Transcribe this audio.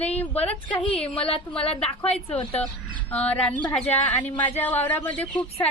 आणि बरंच काही मला तुम्हाला दाखवायचं होतं, रानभाज्या आणि माझ्या वावरामध्ये खूप सारे.